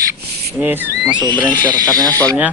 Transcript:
Ini masuk brancher karena soalnya.